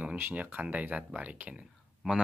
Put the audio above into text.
Оның ішінде қандай зат бар екенін. Мына.